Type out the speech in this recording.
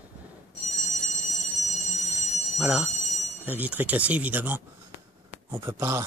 Voilà, la vitre est cassée, évidemment. On peut pas.